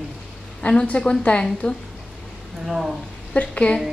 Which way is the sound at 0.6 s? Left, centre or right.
Centre.